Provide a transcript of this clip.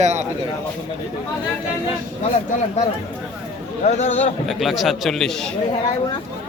1,47,000।